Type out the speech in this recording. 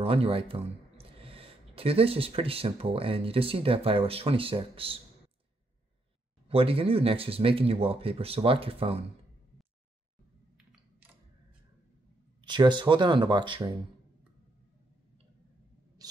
On your iPhone. To do this is pretty simple, and you just need to have iOS 26. What you're going to do next is make a new wallpaper, so lock your phone. Just hold it on the lock screen.